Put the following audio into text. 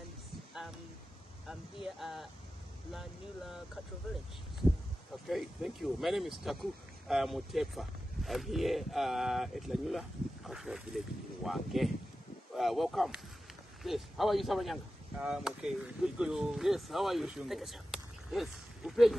And I'm here at Lanyula Cultural Village. So. Okay, thank you. My name is Taku Mutepa. I'm here at Lanyula Cultural Village in Hwange. Welcome. Yes, how are you, Samanyanga? I'm okay. Good, good. Yes, how are you? Yes, Upenyu.